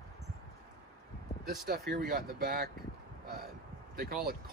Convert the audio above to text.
This stuff here we got in the back, they call it